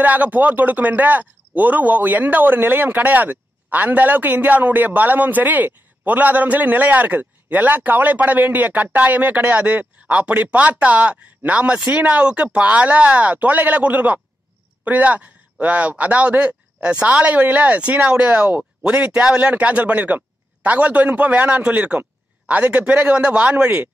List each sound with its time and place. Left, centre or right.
0.0 s a man's voice: right